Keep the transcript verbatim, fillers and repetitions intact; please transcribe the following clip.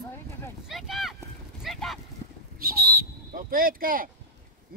Попытка!